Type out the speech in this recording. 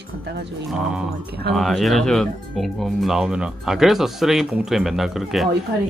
따가지고 이만큼 이렇게 이런 식으로 나오면은, 아, 그래서 쓰레기 봉투에 맨날 그렇게 이파리.